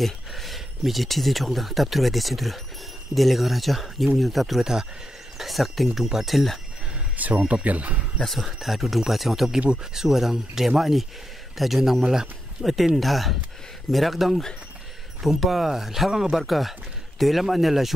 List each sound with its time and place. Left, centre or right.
0.0 s speech: centre
7.2 s speech: right
8.2 s a man's voice: centre